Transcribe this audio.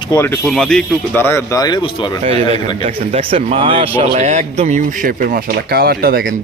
Quality full মাদি, একটু দাঁড়াইলে বুঝতে পারবেন। এই যে দেখেন, দেখছেন দেখছেন, মাশাআল্লাহ, একদম ইউ শেপের মাশাআল্লাহ। কালারটা দেখেন।